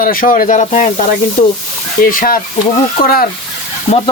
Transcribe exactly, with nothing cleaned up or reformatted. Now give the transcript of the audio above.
তারা শহরে যারা থাকেন তারা কিন্তু এই স্বাদ উপভোগ করার মতো।